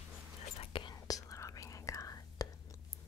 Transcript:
The second little ring I got.